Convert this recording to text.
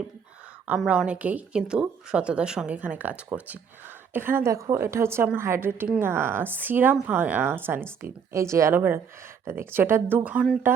আমরা অনেকেই কিন্তু সততার সঙ্গে এখানে কাজ করছি। এখানে দেখো, এটা হচ্ছে আমার hydrating serum sunscreen. এই যে অ্যালোভেরাটা দেখছো, এটা 2 ঘন্টা।